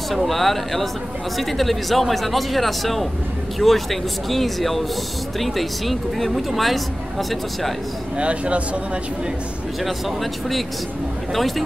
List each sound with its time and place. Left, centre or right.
0.1 s speech: centre
8.2 s speech: right
11.3 s speech: centre